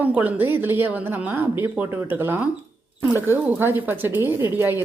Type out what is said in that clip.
கொழுந்து இதுலேயே வந்து நம்ம அப்படியே போட்டு விட்டுக்கலாம். நம்மளுக்கு உகாதி பச்சடி ரெடி ஆகி.